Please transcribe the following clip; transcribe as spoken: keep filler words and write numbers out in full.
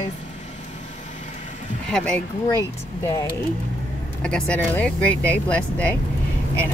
Have a great day. Like I said earlier, great day, blessed day. And